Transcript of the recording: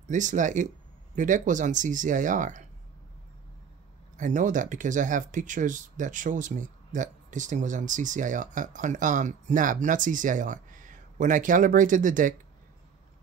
This light, the deck was on CCIR. I know that because I have pictures that shows me that this thing was on CCIR, on NAB, not CCIR. When I calibrated the deck,